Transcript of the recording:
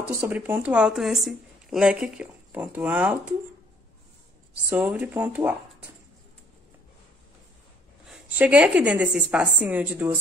Sobre ponto alto nesse leque aqui, ó. Ponto alto sobre ponto alto. Cheguei aqui dentro desse espacinho de duas.